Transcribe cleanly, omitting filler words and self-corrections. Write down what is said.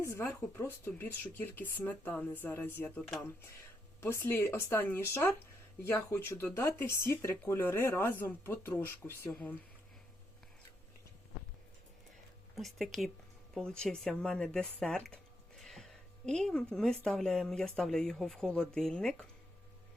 Зверху просто більшу кількість сметани зараз я додам. Останній шар я хочу додати всі три кольори разом потрошку всього. Ось такий получився в мене десерт. І я ставлю його в холодильник.